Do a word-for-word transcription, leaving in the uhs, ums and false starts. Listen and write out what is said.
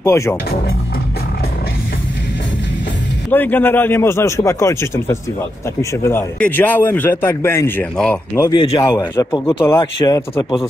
Poziom. No i generalnie można już chyba kończyć ten festiwal, tak mi się wydaje. Wiedziałem, że tak będzie, no, no wiedziałem, że po Gutalaxie to te pozostałe